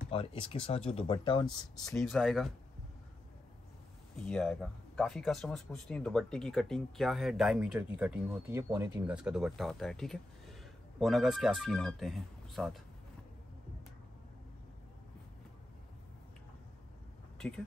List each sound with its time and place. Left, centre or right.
0.1 s speech: centre
1.9 s speech: centre
4.3 s speech: centre